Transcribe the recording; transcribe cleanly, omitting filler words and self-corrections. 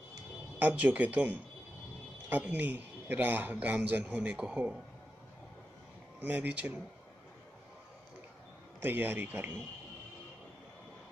अब जो कि तुम अपनी राह गामज़न होने को हो, मैं भी चलूं, तैयारी कर लूं।